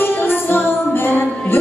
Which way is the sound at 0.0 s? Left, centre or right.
Left.